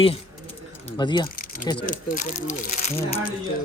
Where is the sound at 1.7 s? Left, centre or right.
Centre.